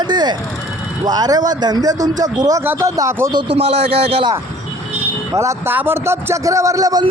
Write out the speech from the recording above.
वारे वा, धंदे तुमच्या गृह खाता दाखवतो तुम्हाला एका एकाला. मला ताबडतोब चक्रे भरले बंद.